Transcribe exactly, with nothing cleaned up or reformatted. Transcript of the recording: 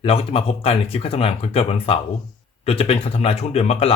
เราก็จะมาพบกันในคลิปคำทำนายของคนเกิดวันเสาร์ โดยจะเป็นคำทำนายช่วงเดือนมกรา